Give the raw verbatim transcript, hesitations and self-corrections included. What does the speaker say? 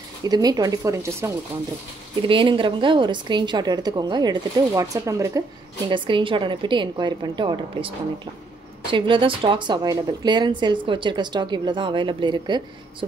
இதுவுமே twenty four இன்ச்சஸில் உங்களுக்கு வந்துடும். இது வேணுங்கிறவங்க ஒரு ஸ்க்ரீன்ஷாட் எடுத்துக்கோங்க. எடுத்துகிட்டு வாட்ஸ்அப் நம்பருக்கு நீங்கள் ஸ்க்ரீன்ஷாட் அனுப்பிட்டு என்கொயரி பண்ணிட்டு ஆர்டர் ப்ளேஸ் பண்ணிக்கலாம். ஸோ இவ்வளோ தான் stocks available. Clearance சேல்ஸ்க்கு வச்சிருக்க ஸ்டாக் இவ்வளோ தான் அவைலபிள் இருக்குது. ஸோ.